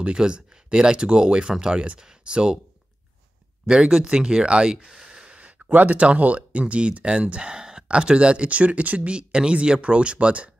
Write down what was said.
Because they like to go away from targets. So very good thing here. I grabbed the town hall indeed, and after that it should be an easy approach, but